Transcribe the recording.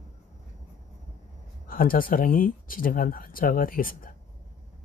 한자사랑이 지정한 한자가 되겠습니다.